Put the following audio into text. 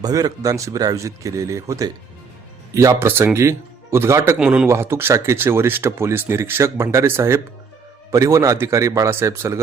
भव्य रक्तदान शिबिर आयोजित केलेले होते. या प्रसंगी उद्घाटक म्हणून वाहतूक शाखेचे वरिष्ठ पोलीस निरीक्षक भंडारे साहेब, परिवहन अधिकारी बाळासाहेब सलगर.